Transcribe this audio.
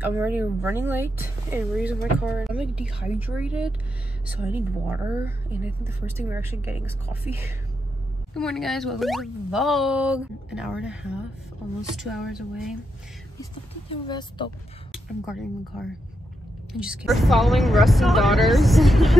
I'm already running late and we're using my car. I'm like dehydrated, so I need water. And I think the first thing we're actually getting is coffee. Good morning, guys. Welcome to the vlog. An hour and a half, almost 2 hours away. We stopped at the rest stop. I'm guarding the car. I'm just kidding. We're following Russ and Daughters.